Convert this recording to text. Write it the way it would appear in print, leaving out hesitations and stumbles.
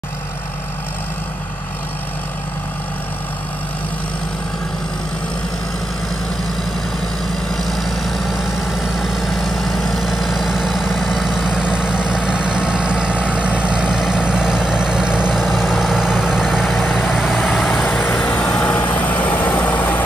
(no speech)